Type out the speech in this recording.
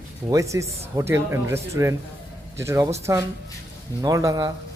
Oasis hotel and restaurant, যেটার অবস্থান নলডাঙ্গা।